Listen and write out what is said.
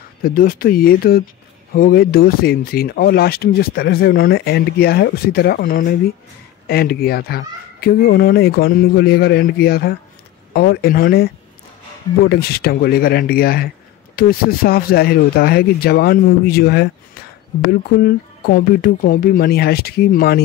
तो दोस्तों ये तो हो गए दो सेम सीन, और लास्ट में जिस तरह से उन्होंने एंड किया है उसी तरह उन्होंने भी एंड किया था, क्योंकि उन्होंने इकोनॉमी को लेकर एंड किया था और इन्होंने वोटिंग सिस्टम को लेकर एंड किया है। तो इससे साफ जाहिर होता है कि जवान मूवी जो है बिल्कुल copy to copy Money Heist की मानी।